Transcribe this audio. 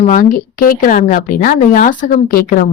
வாங்கி கேட்கறாங்க அப்படின்னா அந்த யாசகம் கேட்கிறவங்க.